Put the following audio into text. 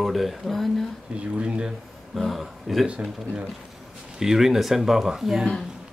There. No. His urine there. Is it? Sand bath, yeah. He urine the sand bath ah? Yeah.